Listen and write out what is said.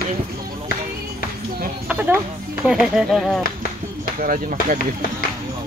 Apa tuh? Saya rajin makan gitu.